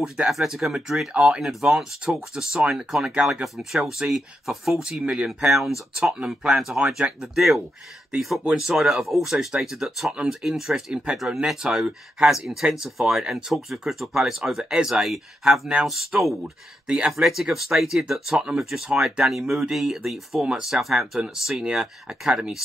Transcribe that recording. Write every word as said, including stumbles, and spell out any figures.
That Atletico Madrid are in advanced talks to sign Conor Gallagher from Chelsea for forty million pounds. Tottenham plan to hijack the deal. The Football Insider have also stated that Tottenham's interest in Pedro Neto has intensified and talks with Crystal Palace over Eze have now stalled. The Athletic have stated that Tottenham have just hired Danny Moody, the former Southampton Senior Academy